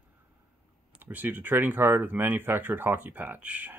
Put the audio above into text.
Received a trading card with a manufactured hockey patch.